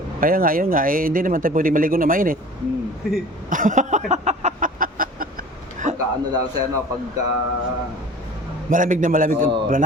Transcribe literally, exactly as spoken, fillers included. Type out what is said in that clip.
Kaya nga, yun nga, eh, hindi naman tayo pwede maligo na mainit. Hmm. Pagka ano lang sir, no, pagka Malamig na malamig. Oo.